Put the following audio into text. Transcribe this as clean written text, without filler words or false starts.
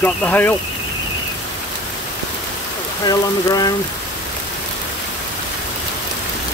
Got the hail. Got the hail on the ground.